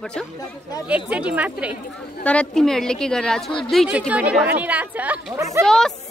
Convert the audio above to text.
एकचोटि मात्रै। तर तिमीहरूले के गरिरहेको छौ? दुईचोटि भनिरहेको छ। सो।